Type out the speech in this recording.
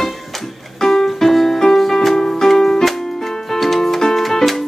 (no speech)